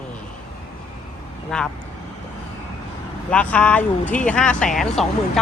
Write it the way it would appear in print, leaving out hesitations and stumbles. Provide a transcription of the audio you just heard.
นะครับ ราคาอยู่ที่